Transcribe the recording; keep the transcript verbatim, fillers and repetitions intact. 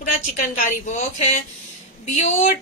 पूरा चिकनकारी वर्क है, ब्यूट।